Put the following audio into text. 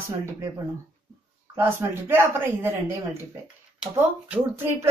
Multiply பண்ணுவோம். Cross multiply, அப்புறம் இதை ரெண்டையும் மல்டிப்ளை. அப்போ ரூட் 3.